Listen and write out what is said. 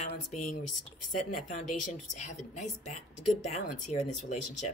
Balance being setting that foundation to have a nice, good balance here in this relationship.